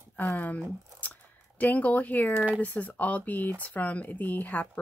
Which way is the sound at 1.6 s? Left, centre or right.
Centre.